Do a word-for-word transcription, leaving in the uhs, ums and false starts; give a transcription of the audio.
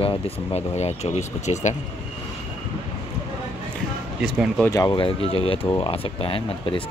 दिसंबर दो हज़ार चौबीस पच्चीस तक। जिस स्टूडेंट को जॉब वगैरह की ज़रूरत हो आ सकता है मध्य प्रदेश।